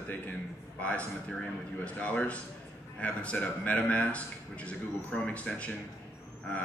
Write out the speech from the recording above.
They can buy some Ethereum with US dollars. I have them set up MetaMask, which is a Google Chrome extension.